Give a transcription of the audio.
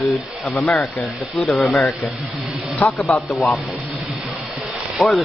Food of America, the food of America. Talk about the waffles or the